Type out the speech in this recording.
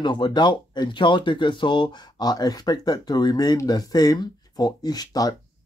Of adult and child tickets sold are expected to remain the same for each type.